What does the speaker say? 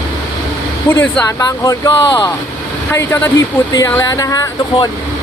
ผู้โดยสารบางคนก็ให้เจ้าหน้าที่ปูเตียงแล้วนะฮะทุกคน